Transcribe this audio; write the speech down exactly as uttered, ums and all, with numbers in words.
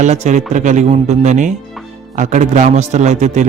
చరిత్ర కలిగి ఉంటుందని అక్కడి గ్రామస్తులు అయితే తెలిపారు.